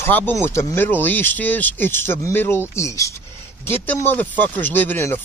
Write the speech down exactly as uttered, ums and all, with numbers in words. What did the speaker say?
Problem with the Middle East is it's the Middle East. Get the motherfuckers living in a